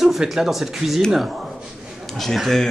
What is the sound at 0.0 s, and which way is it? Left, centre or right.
Speech, centre.